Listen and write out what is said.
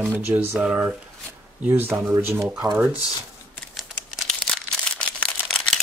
Images that are used on original cards.